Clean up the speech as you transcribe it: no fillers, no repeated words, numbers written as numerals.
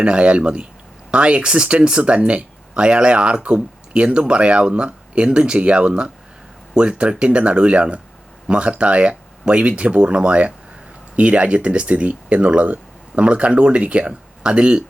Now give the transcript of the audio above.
ആയാൽ മതി. ആ എക്സിസ്റ്റൻസ് തന്നെ അയാളെ ആർക്കും എന്തും പറയാവുന്ന, എന്തും ചെയ്യാവുന്ന ഒരു ത്രെട്ടിന്റെ നടുവിലാണ് മഹത്തായ വൈവിധ്യപൂർണമായ ഈ രാജ്യത്തിന്റെ സ്ഥിതി എന്നുള്ളത് നമ്മൾ കണ്ടുകൊണ്ടിരിക്കുകയാണ്. അതിൽ.